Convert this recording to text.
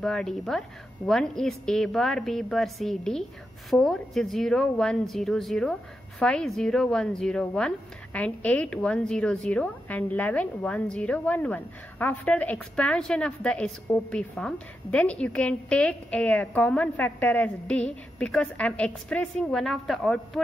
Bar D bar, 1 is A bar B bar C D, 4 is 0 1 0 0, 5 0 1 0 1 and 8 1 0 0 and 11 1 0 1 1. After the expansion of the SOP form, then you can take a common factor as D, because I am expressing one of the output.